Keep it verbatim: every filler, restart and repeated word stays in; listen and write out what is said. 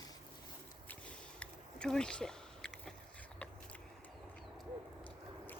Çok ekşi.